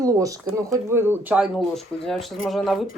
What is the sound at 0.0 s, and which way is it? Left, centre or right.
Speech, centre.